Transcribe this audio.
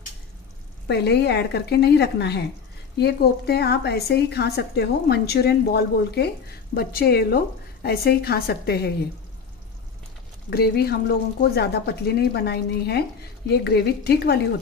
पहले ही ऐड करके नहीं रखना है। ये कोफ्ते आप ऐसे ही खा सकते हो, मंचूरियन बॉल बोल के बच्चे ये लोग ऐसे ही खा सकते हैं। ये ग्रेवी हम लोगों को ज़्यादा पतली नहीं बनानी है, ये ग्रेवी थिक वाली होती।